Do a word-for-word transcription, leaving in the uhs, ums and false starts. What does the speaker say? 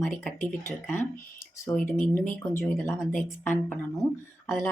மாதிரி கட்டி விட்டுருக்கேன். ஸோ இது இன்னுமே கொஞ்சம் இதெல்லாம் வந்து எக்ஸ்பேண்ட் பண்ணணும். அதெல்லாம்.